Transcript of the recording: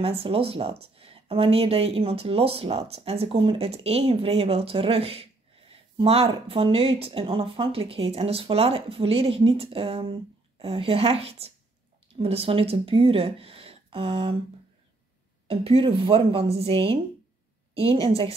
Mensen loslaat. En wanneer dat je iemand loslaat en ze komen uit eigen vrije wil terug, maar vanuit een onafhankelijkheid en dus volledig niet gehecht, maar dus vanuit een pure vorm van zijn, één in.